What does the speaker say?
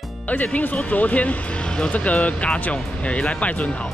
而且听说昨天有这个家将也来拜尊头。